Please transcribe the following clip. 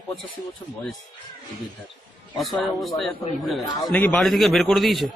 85 বছর বয়স এই বৃদ্ধার, অসহায় অবস্থায় এখন ঘুরে বেড়াচ্ছে। নাকি বাড়ি থেকে বের করে দিয়েছে?